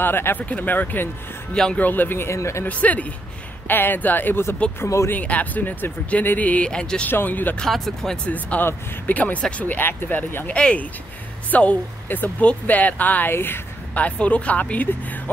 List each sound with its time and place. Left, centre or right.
0.0 s speech: left
1.5 s speech: centre
1.8 s speech: left
2.2 s speech: left
2.6 s speech: left
3.6 s speech: left
4.8 s speech: left
5.1 s speech: left
7.1 s speech: left
7.7 s speech: centre
8.3 s speech: left
13.3 s speech: left
13.9 s speech: left